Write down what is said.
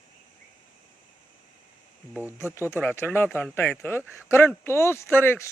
बौद्धत्व तर आचरणात आणता येतं, कारण तोच तर एक.